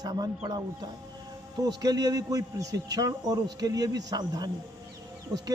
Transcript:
सामान पड़ा होता है, तो उसके लिए भी कोई प्रशिक्षण और उसके लिए भी सावधानी, उसके।